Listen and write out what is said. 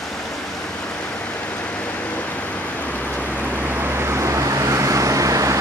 (no speech)